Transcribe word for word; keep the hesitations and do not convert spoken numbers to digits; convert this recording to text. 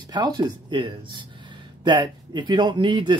Pouches is that if you don't need this